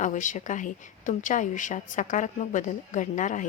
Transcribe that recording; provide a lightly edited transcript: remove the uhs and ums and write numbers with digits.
आवश्यक आहे. तुमच्या आयुष्यात सकारात्मक बदल घडणार आहे.